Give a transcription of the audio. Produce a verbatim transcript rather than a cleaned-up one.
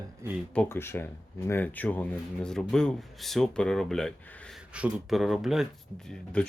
І поки ще нічого не, не зробив, все переробляй. Що тут перероблять, до.